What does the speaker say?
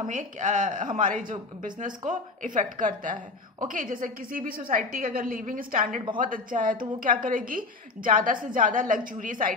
हमारे जो बिजनेस को इफेक्ट करता है। ओके, जैसे किसी भी सोसाइटी का अगर लिविंग स्टैंडर्ड बहुत अच्छा है तो वो क्या करेगी, ज़्यादा से ज़्यादा लग्जूरियस।